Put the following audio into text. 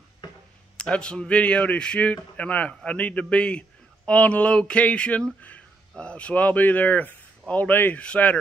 I have some video to shoot, and I need to be on location, so I'll be there all day Saturday.